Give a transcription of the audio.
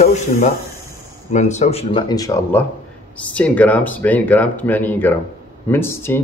نساوش الماء، ما نساوش الماء ان شاء الله. 60 غرام، 70 غرام، 80 غرام، من 60.